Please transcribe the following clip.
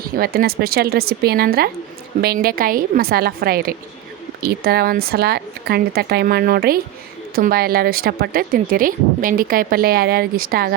ಇವತ್ತಿನ special recipe ಏನಂದ್ರೆ ಬೆಂಡೆಕಾಯಿ ಮಸಾಲ ಫ್ರೈ ರೀ. ಈ ಥರ ಒಂದು ಸಲ ಖಂಡಿತ ಟ್ರೈ ಮಾಡಿ ನೋಡಿರಿ, ತುಂಬ ಎಲ್ಲರೂ ಇಷ್ಟಪಟ್ಟು ತಿಂತೀರಿ. ಬೆಂಡೆಕಾಯಿ ಪಲ್ಯ ಯಾರ್ಯಾರಿಗೆ ಇಷ್ಟ ಆಗ.